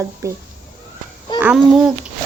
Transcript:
লাগবে। আম্মু।